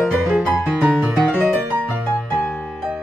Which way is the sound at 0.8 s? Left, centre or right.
Right.